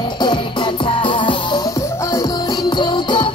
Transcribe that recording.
같아. 얼굴이.